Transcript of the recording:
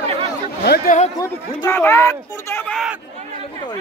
मुर्दाबाद, मुर्दाबाद।